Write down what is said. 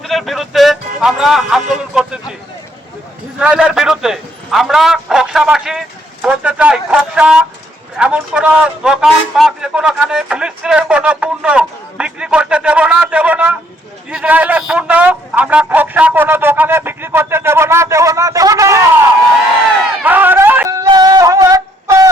বিরুদ্ধে আমরা আন্দোলন করতেছি, ইসরায়েলের বিরুদ্ধে। আমরা খোকসাবাসী বলতে চাই, খোকসা এমন কোন দোকান বা যে কোনোখানে ফিলিস্তিনের কোন পণ্য বিক্রি করতে দেব না, দেব না। ইসরায়েলের পণ্য আমরা খোকসা কোনো দোকানে বিক্রি করতে দেব না, দেব না, দেব না। আল্লাহু আকবার।